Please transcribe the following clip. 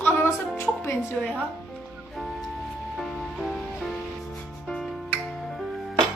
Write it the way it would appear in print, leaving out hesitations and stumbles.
Ananasa çok benziyor ya.